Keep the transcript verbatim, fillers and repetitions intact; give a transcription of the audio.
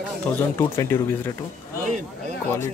Thousand two twenty rupees rate. Quality.